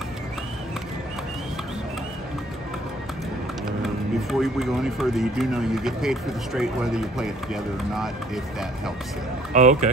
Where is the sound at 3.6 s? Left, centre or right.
Centre.